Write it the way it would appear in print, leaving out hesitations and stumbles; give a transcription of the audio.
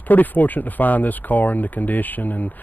Pretty fortunate to find this car in the condition and